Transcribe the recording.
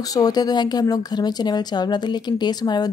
सोचते तो हैं कि हम लोग घर में चने वाले चावल बनाते हैं, लेकिन टेस्ट हमारा।